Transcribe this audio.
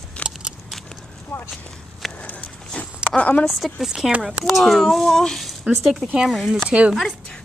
Watch. I'm gonna stick this camera up the tube. I'm gonna stick the camera in the tube.